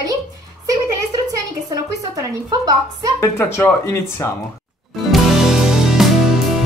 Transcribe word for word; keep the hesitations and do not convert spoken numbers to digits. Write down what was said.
Seguite le istruzioni che sono qui sotto nell'info box. Detto ciò, iniziamo.